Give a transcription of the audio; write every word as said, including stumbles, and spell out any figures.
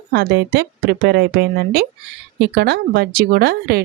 అదైతే ప్రిపేర్ అయిపోయిందండి. ఇక్కడ బజ్జీ కూడా రెడీ.